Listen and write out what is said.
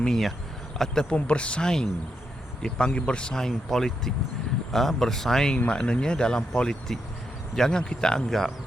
Ataupun bersaing. Dipanggil bersaing politik. Bersaing maknanya dalam politik. Jangan kita anggap.